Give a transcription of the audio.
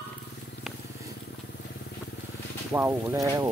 เว้าแล้ว